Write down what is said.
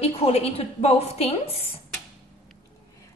Equally into both tins.